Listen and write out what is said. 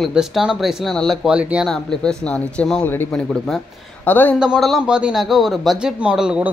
உங்களுக்கு பெஸ்ட்டான ப்ரைஸில் நல்ல குவாலிட்டியான ஆம்ப்ளிஃபையர்ஸ் நான் நிச்சயமாக உங்களுக்கு ரெடி பண்ணி கொடுப்பேன். அதாவது இந்த மாடல்லாம் பார்த்தீங்கன்னாக்கா ஒரு பட்ஜெட் மாடல் கூட.